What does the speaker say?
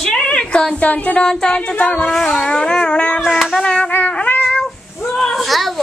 Dun dun dun dun dun dun dun.